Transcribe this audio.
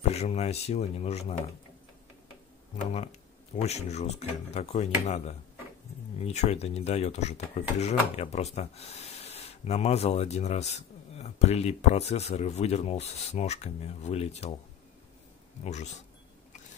Прижимная сила не нужна. Но она очень жесткая. Такое не надо. Ничего это не дает уже такой прижим. Я просто намазал один раз, прилип процессор и выдернулся с ножками, вылетел. Ужас.